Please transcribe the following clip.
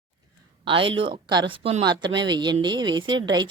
Oil ఒక అర spoon మాత్రమే వేయండి. వేసి డ్రై.